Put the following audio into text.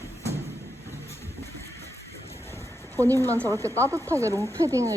본인만 저렇게 따뜻하게 롱패딩을.